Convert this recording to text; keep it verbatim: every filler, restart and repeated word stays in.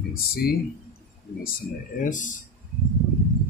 You can see, we're gonna send a S.